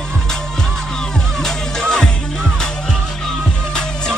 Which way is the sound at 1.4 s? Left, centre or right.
Centre.